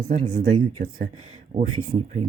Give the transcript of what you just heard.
Зараз здають оце офісні приміщення.